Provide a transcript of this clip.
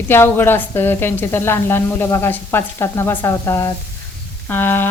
किती अवघड असतं त्यांचे. तर लहान लहान मुलं बघा अशी पाचटातनं बसावतात.